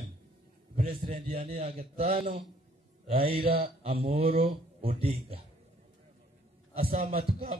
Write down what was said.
President yane ya gatano Raila Amolo Odinga. Ase amatuko.